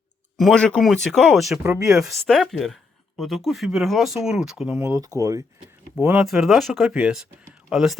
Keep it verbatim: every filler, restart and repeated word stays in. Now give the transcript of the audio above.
Може, кому цікаво, чи проб'є степлер отаку фібергласову ручку на молоткові. Бо вона тверда, що капець. Але.